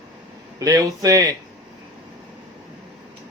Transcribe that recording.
เร็วเซ